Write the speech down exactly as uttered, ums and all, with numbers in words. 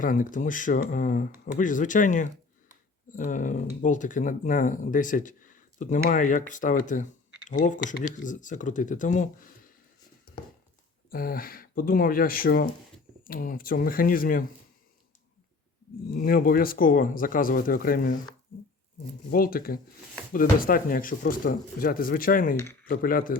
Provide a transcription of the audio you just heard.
Гранник, тому що е, обич- звичайні е, болтики на, на десять тут немає як вставити головку, щоб їх з- закрутити. Тому е, подумав я, що м, в цьому механізмі не обов'язково заказувати окремі болтики. Буде достатньо, якщо просто взяти звичайний, пропиляти.